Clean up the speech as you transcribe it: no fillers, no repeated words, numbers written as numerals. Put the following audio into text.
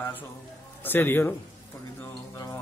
Eso. Serio, ¿no? Un poquito.